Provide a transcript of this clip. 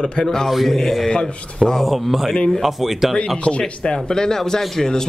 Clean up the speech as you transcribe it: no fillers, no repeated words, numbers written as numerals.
The penalty. Oh, yeah. Post. Oh, mate. And then I thought he'd done it. I called it. Down. But then that was Adrian as